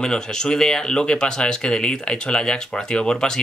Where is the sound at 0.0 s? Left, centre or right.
Centre.